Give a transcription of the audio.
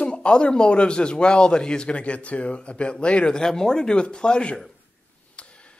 Some other motives as well that he's going to get to a bit later that have more to do with pleasure.